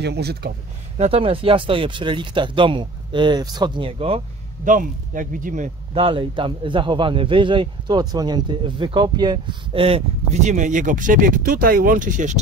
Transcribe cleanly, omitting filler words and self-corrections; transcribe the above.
Użytkowy. Natomiast ja stoję przy reliktach domu wschodniego. Dom, jak widzimy dalej, tam zachowany wyżej, tu odsłonięty w wykopie. Widzimy jego przebieg. Tutaj łączy się z